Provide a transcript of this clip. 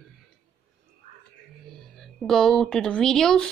Go to the videos.